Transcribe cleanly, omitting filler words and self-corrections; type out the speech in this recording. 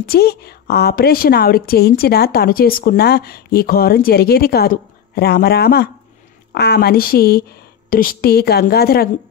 Operation ఆవిడికి చేయించినా తను చేసుకున్నా ఈ ఘోరం జరిగేది కాదు. రామరామ. ఆ మనిషి దృష్టి గంగాధరం.